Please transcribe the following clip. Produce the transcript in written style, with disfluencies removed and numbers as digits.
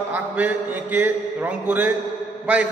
আঁকবে, এঁকে রং করে বা।